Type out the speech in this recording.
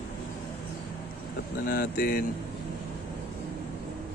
Cut na natin.